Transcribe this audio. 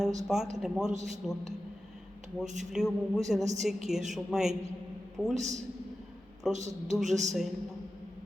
Спати, не можу заснути, тому що в лівому вузі настільки шумить пульс, просто дуже сильно.